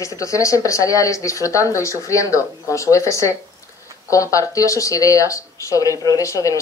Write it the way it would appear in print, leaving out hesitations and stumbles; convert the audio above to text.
Instituciones empresariales, disfrutando y sufriendo con su FC, compartió sus ideas sobre el progreso de nuestra.